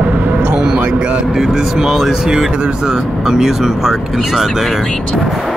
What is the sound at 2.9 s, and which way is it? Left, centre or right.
Speech, centre.